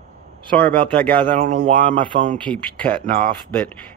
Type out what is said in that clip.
Sorry about that, guys. I don't know why my phone keeps cutting off, but